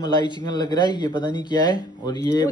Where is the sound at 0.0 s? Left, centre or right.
Centre.